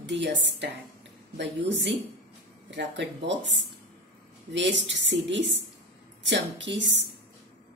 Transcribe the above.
Diya stand by using rocket box, waste CDs, chamkis.